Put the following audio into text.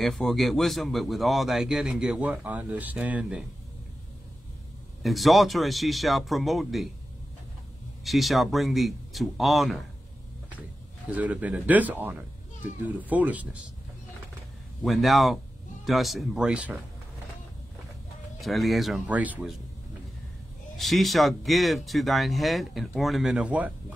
Therefore get wisdom, but with all thy getting, get what? Understanding. Exalt her, and she shall promote thee. She shall bring thee to honor. Because it would have been a dishonor to do the foolishness when thou dost embrace her. So Eliezer embraced wisdom. She shall give to thine head an ornament of what?